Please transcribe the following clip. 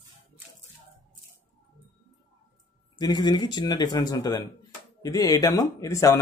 దీనికి దీనికి చిన్న డిఫరెన్స్ ఉంటుందండి. ఇది 8 mm, ఇది 7.